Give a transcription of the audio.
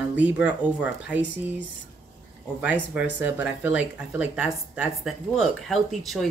Libra over a Pisces or vice versa. But I feel like that's that. Look, healthy choice.